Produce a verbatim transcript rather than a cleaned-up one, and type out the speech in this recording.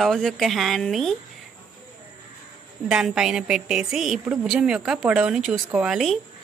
Blouse యొక్క హ్యాండ్ని దానిపైన పెట్టేసి ఇప్పుడు భుజం యొక్క పొడవుని చూసుకోవాలి.